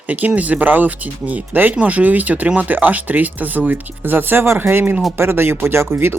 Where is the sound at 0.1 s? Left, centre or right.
Right.